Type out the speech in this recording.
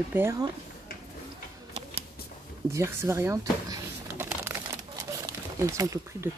Paires, diverses variantes. Elles sont au prix de